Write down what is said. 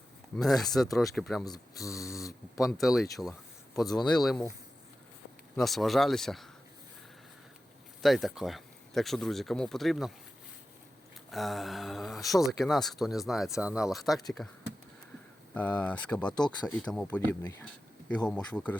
Мене це трошки прям спантеличило. Подзвонили йому, насважалися. Та й таке. Так що, друзі, кому потрібно. Що за кіназ, хто не знає, це аналог тактика, скабатокса і тому подібний. Його можеш використовувати.